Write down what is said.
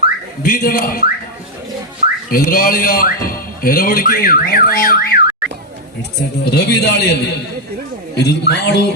B ತಂಡ. ಎದುರಾಳಿಯ ಎರವಳಿಕೆ. ರವಿ ದಾಳಿಯಲ್ಲಿ. ಇದು ಮಾಡು.